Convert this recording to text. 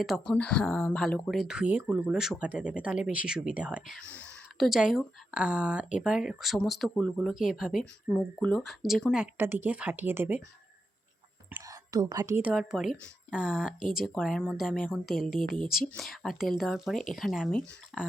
তখন ভালো করে ধুয়ে কুলগুলো শুকাতে দেবে, তাহলে বেশি সুবিধা হয়। তো যাই হোক, এবার সমস্ত কুলগুলোকে এভাবে মুখগুলো যে কোনো একটা দিকে ফাটিয়ে দেবে। তো ফাটিয়ে দেওয়ার পরে এই যে কড়াইয়ের মধ্যে আমি এখন তেল দিয়ে দিয়েছি। আর তেল দেওয়ার পরে এখানে আমি